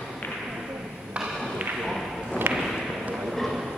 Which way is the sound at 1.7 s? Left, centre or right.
Centre.